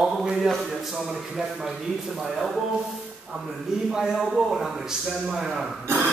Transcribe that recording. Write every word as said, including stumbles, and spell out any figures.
All the way up yet, so I'm gonna connect my knee to my elbow. I'm gonna knee my elbow and I'm gonna extend my arm.